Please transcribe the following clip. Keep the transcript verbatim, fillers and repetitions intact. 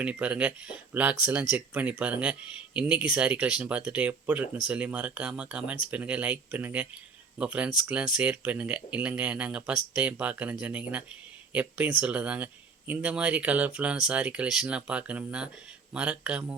பண்ணி பாருங்கள். விளாக்ஸ் எல்லாம் செக் பண்ணி பாருங்கள். இன்றைக்கி சாரீ கலெக்ஷன் பார்த்துட்டு எப்படி இருக்குன்னு சொல்லி மறக்காமல் கமெண்ட்ஸ் பண்ணுங்கள், லைக் பண்ணுங்கள், உங்கள் ஃப்ரெண்ட்ஸ்க்கெலாம் ஷேர் பண்ணுங்கள். இல்லைங்க, நாங்கள் ஃபஸ்ட் டைம் பார்க்குறேன்னு சொன்னீங்கன்னா எப்பயும் சொல்கிறதாங்க, இந்த மாதிரி கலர்ஃபுல்லான சாரீ கலெக்ஷன்லாம் பார்க்கணும்னா மறக்காமல்.